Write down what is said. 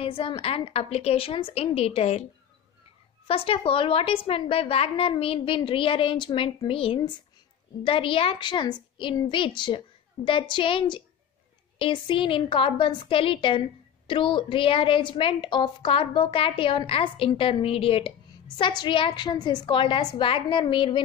And applications in detail. First of all, what is meant by Wagner-Meerwein rearrangement means the reactions in which the change is seen in carbon skeleton through rearrangement of carbocation as intermediate. Such reactions is called as Wagner-Meerwein